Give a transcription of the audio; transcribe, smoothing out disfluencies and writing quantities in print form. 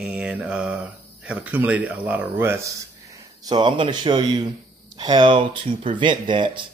and have accumulated a lot of rust. So I'm going to show you how to prevent that.